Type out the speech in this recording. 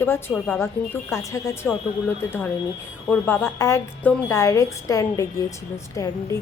পাচ্ছ ওর বাবা কিন্তু কাছাকাছি অটোগুলোতে ধরেনি, ওর বাবা একদম ডাইরেক্ট স্ট্যান্ডে গিয়েছিল। স্ট্যান্ডে।